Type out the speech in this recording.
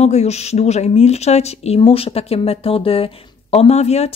Mogę już dłużej milczeć i muszę takie metody omawiać.